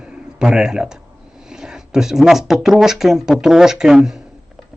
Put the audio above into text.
перегляд. Тобто в нас потрошки, потрошки.